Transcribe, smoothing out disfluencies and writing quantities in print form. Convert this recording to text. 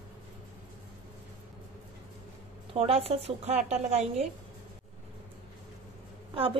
थोड़ा सा सूखा आटा लगाएंगे। अब